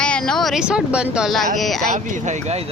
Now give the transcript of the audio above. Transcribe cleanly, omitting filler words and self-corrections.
અહીંયા નવો રિસોર્ટ બનતો લાગે. ચાવી થઈ ગાઈસ.